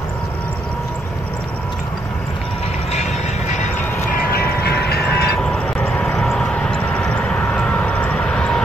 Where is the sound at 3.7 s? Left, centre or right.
Left.